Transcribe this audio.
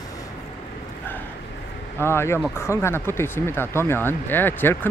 아, 이거 뭐 큰 거 하나 붙어 있습니다. 도면. 예, 제일 큰.